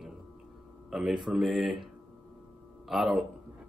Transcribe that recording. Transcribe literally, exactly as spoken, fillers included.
I mean, for me, I don't.